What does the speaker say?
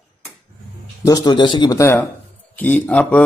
दोस्तों जैसे कि बताया कि आप